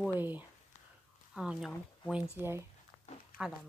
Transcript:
Boy, I don't know, Wednesday. I don't know.